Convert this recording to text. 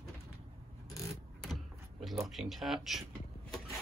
with locking catch.